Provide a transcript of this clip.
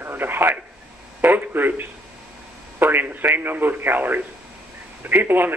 Or to hike. Both groups burning the same number of calories. The people on the